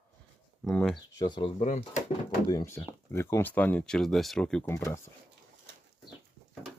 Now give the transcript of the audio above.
Ну, ми зараз розберемо, подивимося, в якому стані через 10 років компресор.